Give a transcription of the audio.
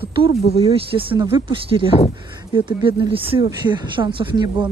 Тур был, ее, естественно, выпустили. И этой бедной лисы вообще шансов не было.